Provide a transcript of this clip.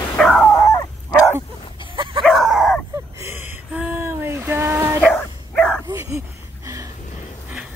Oh my God.